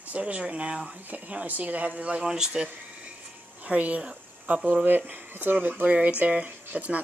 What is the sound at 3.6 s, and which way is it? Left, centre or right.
Speech, right.